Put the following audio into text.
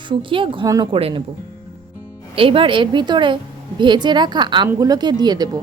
শুকিয়ে ঘন করে নেব। এইবার এর ভিতরে ভেজে রাখা আমগুলোকে দিয়ে দেব।